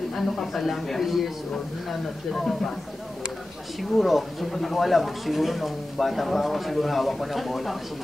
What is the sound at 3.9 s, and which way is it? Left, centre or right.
Speech, centre.